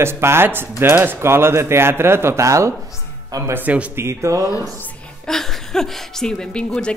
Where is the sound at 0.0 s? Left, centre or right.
Right.